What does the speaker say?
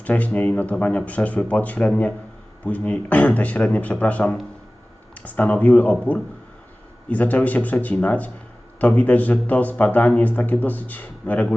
Wcześniej notowania przeszły pod średnie, później te średnie, przepraszam, stanowiły opór i zaczęły się przecinać. To widać, że to spadanie jest takie dosyć regularne.